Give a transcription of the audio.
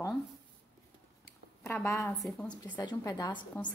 Bom? Para a base, vamos precisar de um pedaço com